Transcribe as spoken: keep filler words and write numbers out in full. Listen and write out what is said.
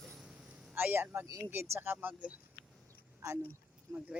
Ayan, mag-engage saka mag ano, mag.